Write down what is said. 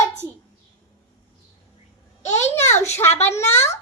এই নাও সাবান নাও।